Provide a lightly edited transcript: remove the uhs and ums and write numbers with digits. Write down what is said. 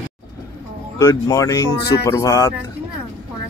Good morning, Suprabhat.